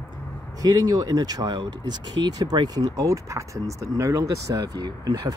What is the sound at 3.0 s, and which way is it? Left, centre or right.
Speech, right.